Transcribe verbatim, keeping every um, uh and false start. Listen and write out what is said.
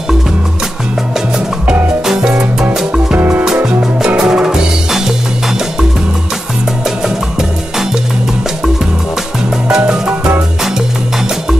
(no speech)